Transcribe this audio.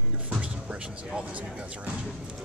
Your first impressions of all these new guys around you?